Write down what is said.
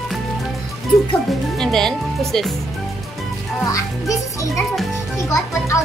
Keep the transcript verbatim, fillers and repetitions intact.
Do kaboom. And then, who's this? Uh, this is Aiden's what he got, but I'll